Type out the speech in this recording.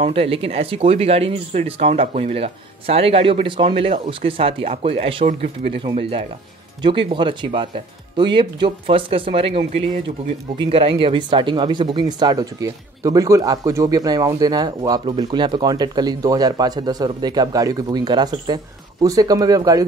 है, लेकिन ऐसी कोई भी गाड़ी नहीं जिस पर डिस्काउंट आपको नहीं मिलेगा। सारे गाड़ियों पर डिस्काउंट मिलेगा, उसके साथ ही आपको एक एश्योर्ड गिफ्ट भी देखने को मिल जाएगा, जो कि एक बहुत अच्छी बात है। तो ये जो फर्स्ट कस्टमर हैं उनके लिए जो बुकिंग कराएंगे, अभी स्टार्टिंग अभी से बुकिंग स्टार्ट हो चुकी है। तो बिल्कुल आपको जो भी अपना अमाउंट देना है वो आप लोग बिल्कुल यहाँ पे कॉन्टैक्ट कर लीजिए। 2000, 5000, 10,000 रुपये दे के आप गाड़ियों की बुकिंग करा सकते हैं। उससे कम में भी आप गाड़ियों।